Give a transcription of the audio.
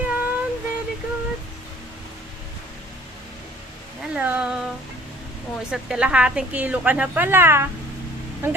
Yan, very good. Hello. Oh, 1.5 kilo ka na pala.